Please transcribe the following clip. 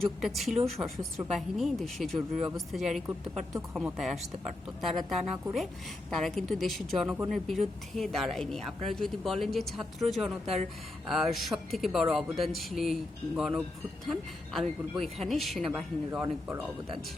সুযোগটা ছিল, সশস্ত্র বাহিনী দেশে জরুরি অবস্থা জারি করতে পারতো, ক্ষমতায় আসতে পারতো। তারা তা না করে তারা কিন্তু দেশের জনগণের বিরুদ্ধে দাঁড়ায়নি। আপনারা যদি বলেন যে ছাত্র জনতার সব থেকে বড় অবদান ছিল এই গণ অভ্যুত্থান, আমি বলবো এখানে সেনাবাহিনীর অনেক বড় অবদান ছিল।